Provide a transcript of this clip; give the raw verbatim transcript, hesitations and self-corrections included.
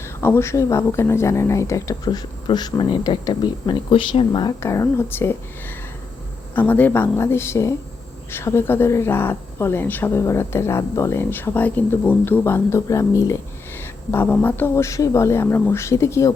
অবশ্যই বাবু কেন জানে না, এটা একটা প্রশ্ন, মানে এটা একটা মানে কোয়েশ্চেন মার্ক। কারণ হচ্ছে আমাদের বাংলাদেশে শবে কদরের রাত বলেন, শবে বরাতের রাত বলেন, সবাই কিন্তু বন্ধু বান্ধবরা মিলে, বাবা মা তো অবশ্যই বলে আমরা মসজিদে গিয়েও।